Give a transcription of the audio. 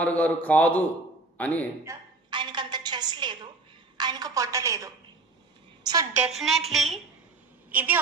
గారు కాదు అని. ఆయనకు అంత చెస్ట్ లేదు, ఆయనకు పొట్ట లేదు. సో డెఫినెట్లీ ఇది.